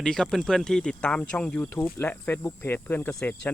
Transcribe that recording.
สดีครับเพื่อนๆที่ติดตามช่อง YouTube และ Facebook Page เพื่อนเกษตร